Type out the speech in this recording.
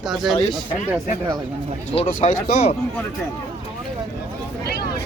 তাজা ইলিশ। ছোট সাইজ তো।